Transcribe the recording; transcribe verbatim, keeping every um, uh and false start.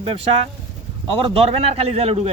ব্যবসা অগর ধরবেন আর খালি জেলে ঢুকে।